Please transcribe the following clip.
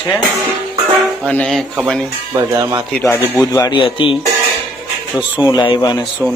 છે અને ખબર નહીં બજારમાંથી તો આજે બુધવારી હતી તો શું લાવ્યા અને શું.